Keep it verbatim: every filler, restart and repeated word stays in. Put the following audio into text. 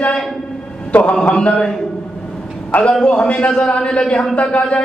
जाएं तो हम हम न रहें, अगर वो हमें नजर आने लगे, हम तक आ जाए।